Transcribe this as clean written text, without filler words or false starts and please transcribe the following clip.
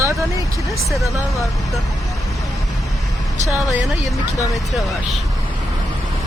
Ne ekilir? Seralar var burada. Çağlayan'a 20 kilometre var.